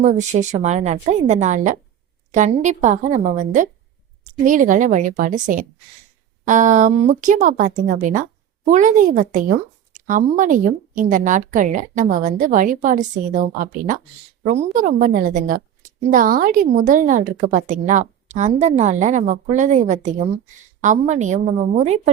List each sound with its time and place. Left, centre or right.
0.0 s a woman's voice: right